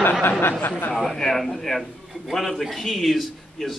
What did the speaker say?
And one of the keys is